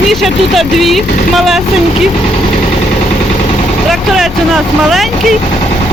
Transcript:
Ще тут дві малесенькі. Тракторець у нас маленький.